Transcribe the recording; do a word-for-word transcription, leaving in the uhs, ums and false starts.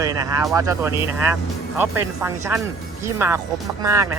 เลยนะฮะว่าเจ้าตัวนี้นะฮะเขาเป็นฟังก์ชันที่มาครบมากๆนะ